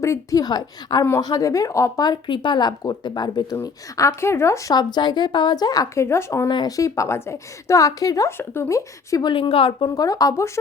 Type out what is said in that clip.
বৃদ্ধি হয় আর মহাদেবের অপার কৃপা লাভ করতে পারবে তুমি। আখের রস সব জায়গায় পাওয়া যায়, আখের রস অনায়াসেই পাওয়া যায়। তো আখের রস তুমি শিবলিঙ্গ অর্পণ করো। অবশ্যই।